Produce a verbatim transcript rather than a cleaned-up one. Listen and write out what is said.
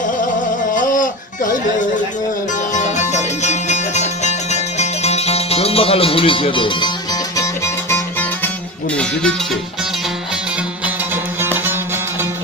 Kaynana. Dön bakalım Hulusi'ye doğru. Bunun işi bitti.